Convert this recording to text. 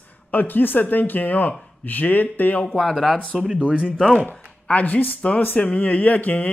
Aqui você tem quem, ó? GT ao quadrado sobre 2. Então, a distância minha aí é quem?